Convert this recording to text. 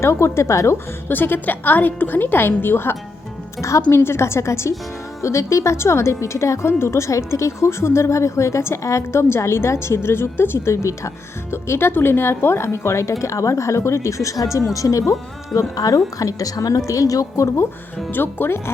করতে পারো, তো সেক্ষেত্রে আর একটুখানি টাইম দিও, হাফ মিনিটের কাছাকাছি। তো দেখতেই পাচ্ছ আমাদের পিঠেটা এখন দুটো সাইড থেকেই খুব সুন্দরভাবে হয়ে গেছে, একদম জালিদার ছিদ্রযুক্ত চিতই পিঠা। তো এটা তুলে নেওয়ার পর আমি কড়াইটাকে আবার ভালো করে টিস্যুর সাহায্যে মুছে নেব এবং আরও খানিকটা সামান্য তেল যোগ করব। যোগ করে